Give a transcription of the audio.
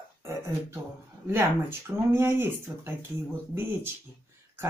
Эту лямочку. Ну, у меня есть вот такие вот беечки.